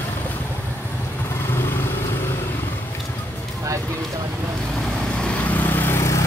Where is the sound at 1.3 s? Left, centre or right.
Left.